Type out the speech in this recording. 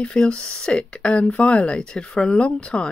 Feel sick and violated for a long time.